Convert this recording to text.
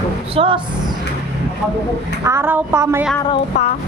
Sos! Araw pa, may araw pa.